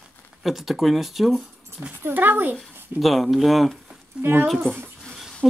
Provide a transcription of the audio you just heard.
Это такой настил. Травы. Да, для мультиков. Ну,